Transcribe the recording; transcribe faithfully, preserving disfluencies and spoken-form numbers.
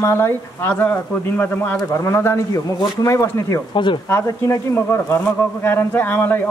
आमालाई आजको दिनमा चाहिँ म आज घरमा नजाने थियो, म गोर्खुमै बस्ने थियो। हजुर। आज किनकि म घरमा गएको कारण चाहिँ आमालाई।